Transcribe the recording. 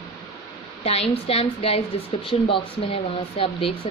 Time stamps guys description box में है, वहाँ से आप देख सकते।